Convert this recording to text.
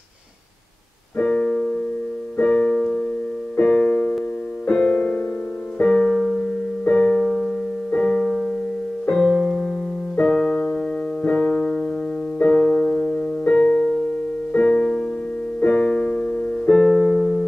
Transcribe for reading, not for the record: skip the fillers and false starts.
(no speech)